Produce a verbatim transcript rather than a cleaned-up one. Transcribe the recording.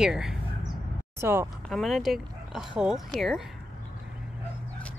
Here. So I'm gonna dig a hole here.